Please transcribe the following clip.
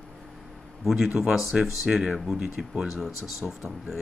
Будет у вас F-серия, будете пользоваться софтом для